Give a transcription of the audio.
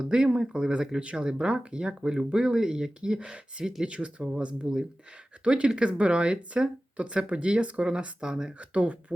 Молодими, коли ви заключали брак, як ви любили і які світлі чувства у вас були. Хто тільки збирається, то ця подія скоро настане. Хто в